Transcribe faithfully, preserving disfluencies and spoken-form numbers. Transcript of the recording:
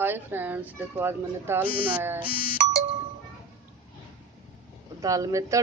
Hi friends, देखो आज मैंने दाल बनाया है। दाल में तड़।